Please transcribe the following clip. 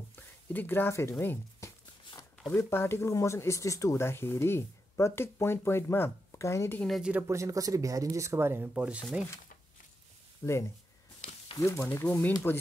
यदि ग्राफ हेरौँ है, अब यो पार्टिकलको मोसन यस्तो यस्तो हुँदाखेरि प्रत्येक पोइन्ट पोइन्टमा काइनेटिक इनर्जी र पोटेन्सियल कसरी भ्यारिन्छ, यसको बारेमा हामी पढ्दैछौँ है। ल हेर्ने, यो भनेको मेन पोजिसन।